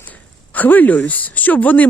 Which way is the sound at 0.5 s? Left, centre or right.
Left.